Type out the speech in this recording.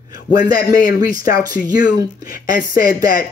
When that man reached out to you and said that